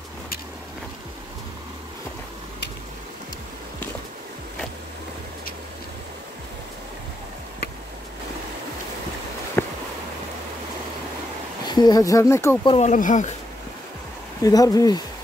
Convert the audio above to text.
ये है झरने का ऊपर वाला भाग, इधर भी।